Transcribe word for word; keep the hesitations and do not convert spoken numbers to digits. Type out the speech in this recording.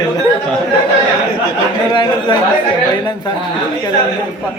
बहिणांना सांगितलं.